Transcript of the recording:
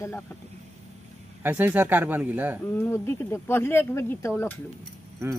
देलक हटे। ऐसे ही सरकार बन गेल। मोदी के पहले एक बेर जीतौलक लोग।